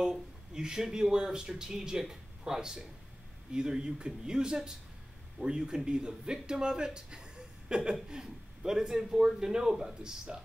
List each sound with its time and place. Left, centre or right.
0.0 s speech: centre